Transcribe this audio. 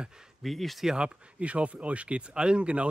Wie ich es hier habe. Ich hoffe, euch geht es allen genauso.